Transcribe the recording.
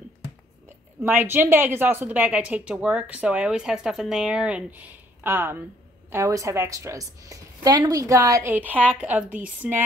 My gym bag is also the bag I take to work, so I always have stuff in there, and I always have extras. Then we got a pack of the